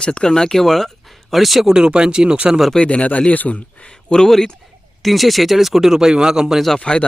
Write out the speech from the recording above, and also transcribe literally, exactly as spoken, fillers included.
शेतकऱ्यांना केवळ अडीचशे कोटी रुपयांची नुकसान भरपाई देण्यात आली असून उर्वरित तीनशे शेहेचाळीस कोटी रुपये विमा कंपनीचा फायदा.